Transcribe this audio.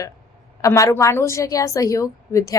અમારું માનવું છે કે આ સહયોગ વિદ્યાર્થી.